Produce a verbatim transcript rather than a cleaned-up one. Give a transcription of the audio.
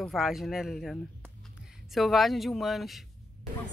Selvagem, né, Liliana? Selvagem de humanos.